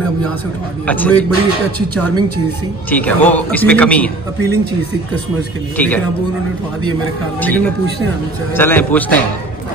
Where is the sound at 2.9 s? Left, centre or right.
Centre.